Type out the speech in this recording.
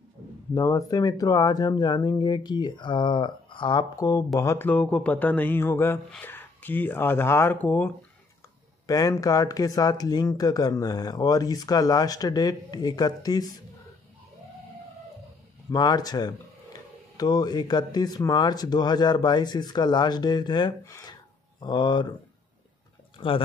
नमस्ते मित्रों, आज हम जानेंगे कि आपको बहुत लोगों को पता नहीं होगा कि आधार को पैन कार्ड के साथ लिंक करना है और इसका लास्ट डेट 31 मार्च है। तो 31 मार्च 2022 इसका लास्ट डेट है। और।